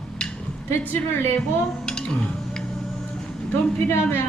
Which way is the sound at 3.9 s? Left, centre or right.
Left.